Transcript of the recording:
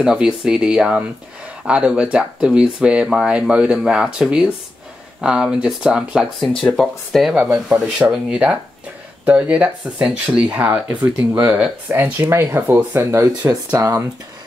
And obviously the other adapter is where my modem router is, and just plugs into the box there. I won't bother showing you that. Though yeah, that's essentially how everything works. And you may have also noticed